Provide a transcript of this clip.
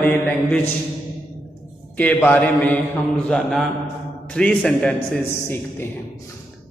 Language के बारे में हम रोज़ाना 3 सेंटेंसेस सीखते हैं।